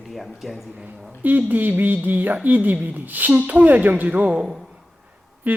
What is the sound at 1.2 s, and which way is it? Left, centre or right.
A woman's voice, right.